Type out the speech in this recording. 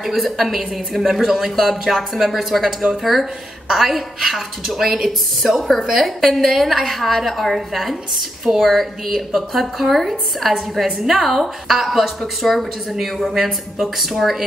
It was amazing. It's like a members only club. Jack's a member, so I got to go with her. I have to join. It's so perfect. And then I had our event for the book club cards, as you guys know, at Blush Bookstore, which is a new romance bookstore.